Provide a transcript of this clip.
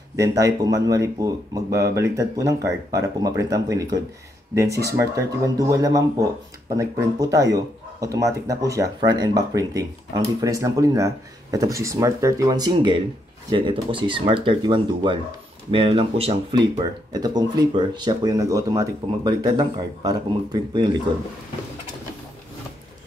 Then tayo po manually po magbabaligtad po ng card para po maprintan po yung likod. Then si Smart 31 Dual naman po, pag nag-print po tayo, automatic na po siya, front and back printing. Ang difference lang po nila, ito po si Smart 31 single, then ito po si Smart 31 Dual. Meron lang po siyang flipper. Ito pong flipper, siya po yung nag-automatic po magbaligtad ng card para po mag-print po yung likod.